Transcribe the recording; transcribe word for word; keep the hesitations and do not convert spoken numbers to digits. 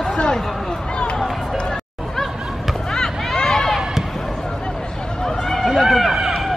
Side.